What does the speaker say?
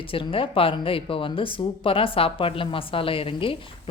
வச்சுருங்க. பாருங்கள், இப்போ வந்து சூப்பராக சாப்பாடில் மசாலா இறங்கி.